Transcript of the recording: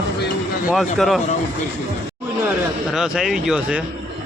મોજ કરો. રસ આવી ગયો છે.